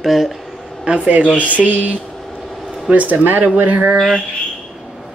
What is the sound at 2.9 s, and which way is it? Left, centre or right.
Speech, right.